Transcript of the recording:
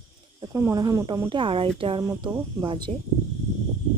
এখন মনে হয় মোটামুটি 2:30টার মতো বাজে।